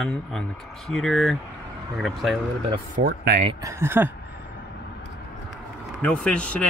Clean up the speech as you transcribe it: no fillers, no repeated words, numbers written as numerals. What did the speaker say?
On the computer, we're gonna play a little bit of Fortnite. No fish today.